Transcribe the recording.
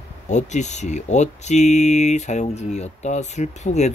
어찌 사용 중이었다. 슬프게도.